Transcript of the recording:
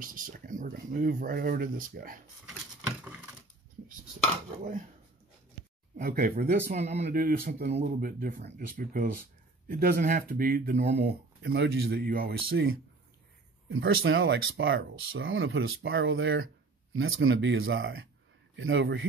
Just a second. We're going to move right over to this guy. Move some stuff out of the way. Okay, for this one, I'm going to do something a little bit different, just because it doesn't have to be the normal emojis that you always see. And personally, I like spirals. So I'm going to put a spiral there, and that's going to be his eye. And over here,